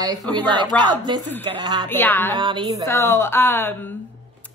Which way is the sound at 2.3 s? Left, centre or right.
Centre.